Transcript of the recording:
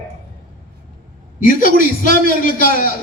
இருக்கக்கூடிய இஸ்லாமியர்களுக்கு.